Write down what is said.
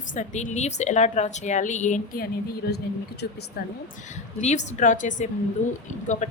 అండి, లీవ్స్ ఎలా డ్రా చేయాలి ఏంటి అనేది ఈరోజు నేను మీకు చూపిస్తాను. లీవ్స్ డ్రా చేసే ముందు ఇంకొక